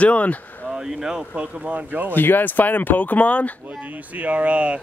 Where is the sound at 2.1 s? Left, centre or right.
Left.